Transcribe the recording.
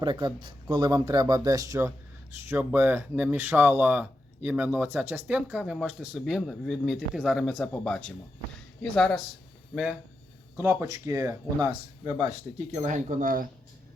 Наприклад, коли вам треба дещо, щоб не мішала іменно ця частинка, ви можете собі відмітити. Зараз ми це побачимо. І зараз ми кнопочки у нас, ви бачите, тільки легенько на.